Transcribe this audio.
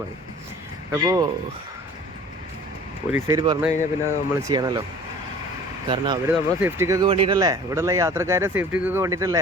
അപ്പോൾ പോലീസുകാർ പറഞ്ഞു കഴിഞ്ഞാൽ പിന്നെ നമ്മൾ ചെയ്യണമല്ലോ. കാരണം അവർ നമ്മളെ സേഫ്റ്റിക്കൊക്കെ വേണ്ടിയിട്ടല്ലേ, ഇവിടെയുള്ള യാത്രക്കാരുടെ സേഫ്റ്റിക്കൊക്കെ വേണ്ടിയിട്ടല്ലേ.